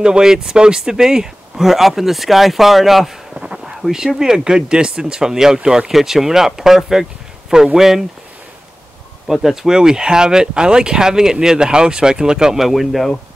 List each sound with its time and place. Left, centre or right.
0.0 s speech: centre
3.3 s a sound: centre
3.8 s speech: centre
9.3 s speech: centre
12.6 s speech: centre